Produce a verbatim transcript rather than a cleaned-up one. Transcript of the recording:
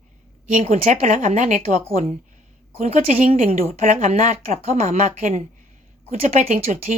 ยิ่งคุณใช้พลังอำนาจในตัวคุณ คุณก็จะยิ่งดึงดูดพลังอำนาจกลับเข้ามามากขึ้น คุณจะไปถึงจุดที่